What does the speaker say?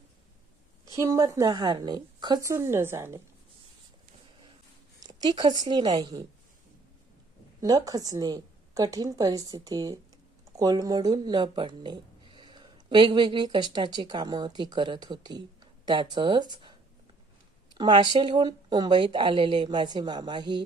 हिंमत न हारणे, खचून न जाणे. ती खचली नाही. न खचणे, कठीण परिस्थितीत कोलमडून न पडणे. वेगवेगळी कष्टाची कामं ती करत होती. त्याचंच माशेलहून मुंबईत आलेले माझे मामाही.